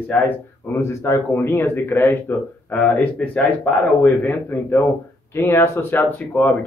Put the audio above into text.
Vamos estar com linhas de crédito especiais para o evento. Então, quem é associado Sicoob,